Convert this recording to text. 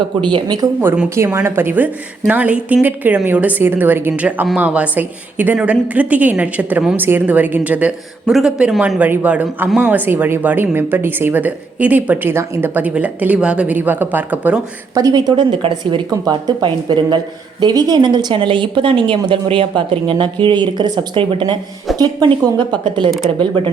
கூடிய மிகவும் ஒரு முக்கியமான பதிவு. நாளை திங்கட்கிழமையோடு சேர்ந்து வருகின்ற அமாவாசை, இதனுடன் கிருத்திகை நட்சத்திரமும் சேர்ந்து வருகின்றது. முருகப்பெருமான் வழிபாடும் அமாவாசை வழிபாடும் எப்படி செய்வது, இதை பற்றி தான் இந்த பதிவில் தெளிவாக விரிவாக பார்க்க போகிறோம். பதிவை தொடர்ந்து கடைசி வரைக்கும் பார்த்து பயன்பெறுங்கள். தெய்வீக எண்ணங்கள் சேனலை இப்போ தான் நீங்கள் முதல் முறையாக பார்க்குறீங்கன்னா கீழே இருக்கிற சப்ஸ்கிரைப் பட்டனை கிளிக் பண்ணிக்கோங்க. பக்கத்தில் இருக்கிற பெல் பட்டன்.